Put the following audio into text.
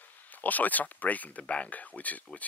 Also, it's not breaking the bank, which